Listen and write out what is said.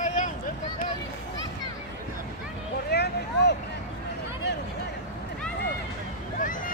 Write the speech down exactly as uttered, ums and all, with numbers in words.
Corriendo, hijo.